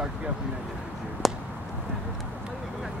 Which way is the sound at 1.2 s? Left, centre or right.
Centre.